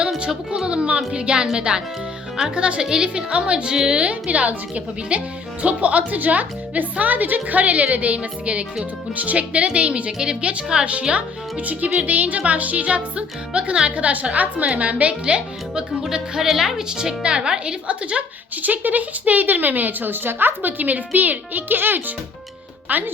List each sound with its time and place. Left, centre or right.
0.6 s speech: right
4.1 s speech: right
5.6 s speech: right
6.1 s speech: right
9.1 s speech: right
10.1 s speech: right
11.6 s speech: right
13.9 s speech: right
15.2 s speech: right
16.4 s a woman's voice: centre
16.9 s speech: right
17.8 s speech: right
18.5 s a woman's voice: right
22.9 s a woman's voice: right